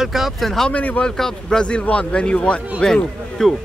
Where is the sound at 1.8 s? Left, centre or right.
Left.